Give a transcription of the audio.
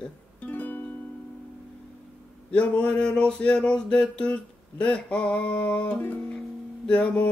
De amor en los cielos de tus rejas, de amor.